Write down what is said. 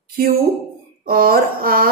Q और